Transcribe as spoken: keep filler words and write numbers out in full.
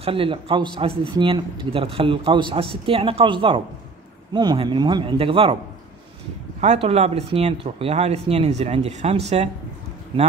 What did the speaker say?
تخلي القوس على الاثنين، تقدر تخلي القوس على الستة، يعني قوس ضرب مو مهم، المهم عندك ضرب. هاي طلاب الاثنين تروح ويا هاي الاثنين، ينزل عندي خمسة.